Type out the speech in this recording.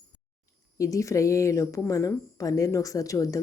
ఇది ఫ్రై అయ్యేలోపు మనం పన్నీర్ని ఒకసారి చూద్దాం.